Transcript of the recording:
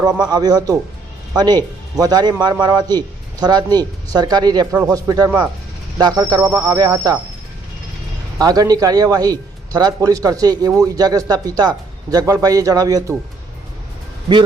કરવામાં આવ્યો હતો અને વધારે માર મારવાથી થરાદની સરકારી રેફરલ હોસ્પિટલમાં દાખલ કરવામાં આવ્યા હતા. આગળની કાર્યવાહી થરાદ પોલીસ કરશે એવું ઇજાગ્રસ્તના પિતા જગમાલભાઈએ જણાવ્યું હતું. બ્યુરો.